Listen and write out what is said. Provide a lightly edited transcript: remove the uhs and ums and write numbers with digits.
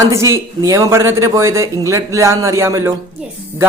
ഗാന്ധിജി നിയമപഠനത്തിന് പോയത് ഇംഗ്ലണ്ടിലാണെന്നറിയാമല്ലോ. Yes.